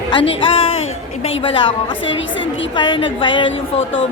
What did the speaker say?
Ano, iba-iba lang ako. Kasi recently parang nag-viral yung photo.